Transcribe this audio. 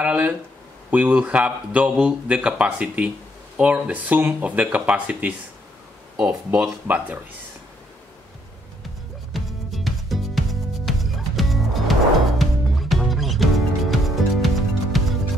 Parallel, we will have double the capacity, or the sum of the capacities of both batteries.